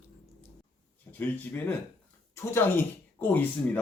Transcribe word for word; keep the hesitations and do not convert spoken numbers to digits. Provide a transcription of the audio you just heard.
자, 저희 집에는 초장이 꼭 있습니다.